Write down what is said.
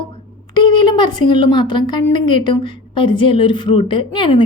ടിവിയിലും പരസ്യങ്ങളിലും മാത്രം കണ്ടും കേട്ടും പരിചയമുള്ള ഒരു ഫ്രൂട്ട് ഞാനിന്ന്.